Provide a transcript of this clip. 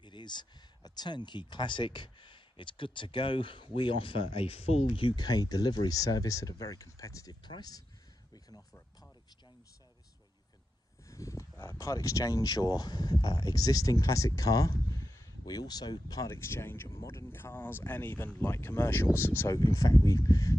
It is a turnkey classic. It's good to go. We offer a full UK delivery service at a very competitive price. We can offer a part exchange service where you can part exchange your existing classic car. We also part exchange modern cars and even light commercials. So in fact, we